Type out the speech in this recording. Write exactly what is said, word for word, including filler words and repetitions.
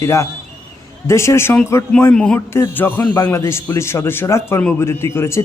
দেশের সংকটময় মুহূর্তে যখন বাংলাদেশ পুলিশ সদস্যরা কর্মবিরতি করেছে।